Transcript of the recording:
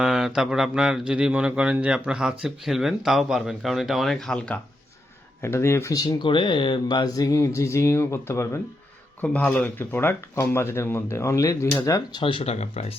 তারপর আপনার যদি মনে করেন যে আপনার হাত ছিপ খেলবেন তাও পারবেন, কারণ এটা অনেক হালকা। এটা দিয়ে ফিশিং করে বা জিগিংও করতে পারবেন। খুব ভালো একটি প্রোডাক্ট কম বাজেটের মধ্যে, অনলি 2600 টাকা প্রাইস।